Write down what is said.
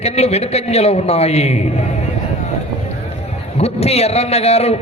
సెకండ్లు వెనుకంజలో ఉన్నాయి. గుత్తి ఎర్రన్న గారు.